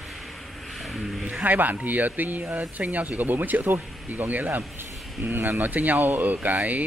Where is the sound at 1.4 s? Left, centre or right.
Right.